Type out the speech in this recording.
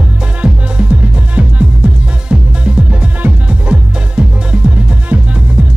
(no speech)